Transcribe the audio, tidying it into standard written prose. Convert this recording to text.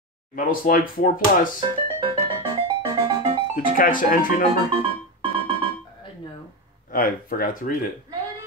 Metal Slug 4 Plus. Did you catch the entry number? No. I forgot to read it.